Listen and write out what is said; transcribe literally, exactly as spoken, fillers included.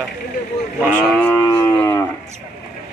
माशाअल्लाह।